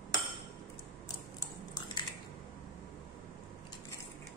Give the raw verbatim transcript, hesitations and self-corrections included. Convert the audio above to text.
(no speech)